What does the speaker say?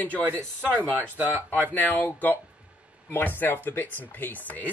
Enjoyed it so much that I've now got myself the bits and pieces.